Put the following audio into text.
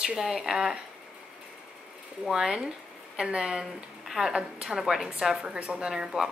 Yesterday at 1, and then had a ton of wedding stuff, rehearsal dinner, blah, blah,